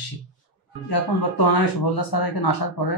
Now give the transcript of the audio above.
এখন বর্তমানে আমি সুফলদা স্যার এখানে আসার পরে।